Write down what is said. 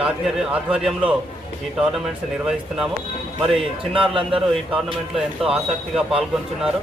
ఆధ్వర్యంలో ఈ టోర్నమెంట్స్ నిర్వహిస్తున్నాము. మరి చిన్నారులందరూ ఈ టోర్నమెంట్లో ఎంతో ఆసక్తిగా పాల్గొంటున్నారు.